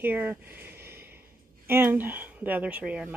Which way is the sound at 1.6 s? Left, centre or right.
Right.